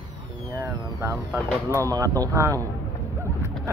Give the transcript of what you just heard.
Yan, ang tamang pagurno mga tunghang.